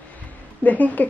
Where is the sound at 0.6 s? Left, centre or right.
Left.